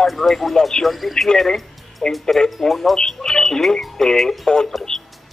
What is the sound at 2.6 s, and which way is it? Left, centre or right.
Speech, centre.